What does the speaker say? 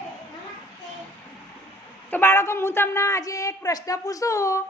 તો બાળકો, હું તમને આજે એક પ્રશ્ન પૂછું.